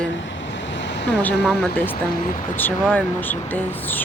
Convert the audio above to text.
Ну, може, мама десь там відпочиває, може, десь.